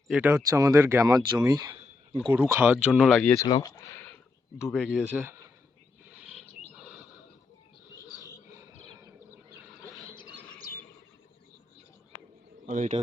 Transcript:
এটা হচ্ছে আমাদের গ্যামার জমি, গরু খাওয়ার জন্য লাগিয়েছিলাম, ডুবে গিয়েছে। আর এটা।